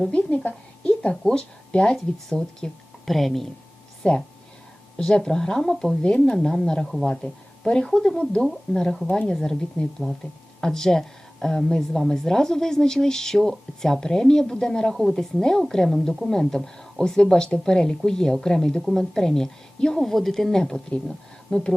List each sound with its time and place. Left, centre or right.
0.2 s a woman's voice: left
3.1 s speech: centre
4.0 s a woman's voice: centre